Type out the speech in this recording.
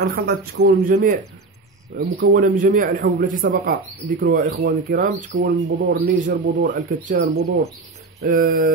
خلطة تكون مكونة من جميع الحبوب التي سبق ذكرها إخواني الكرام، تكون من بذور النيجر، بذور الكتان، بذور.